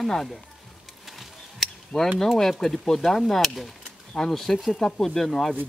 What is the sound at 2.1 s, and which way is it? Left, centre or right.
Speech, centre.